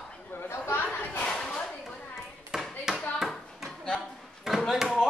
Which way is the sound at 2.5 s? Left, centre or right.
Centre.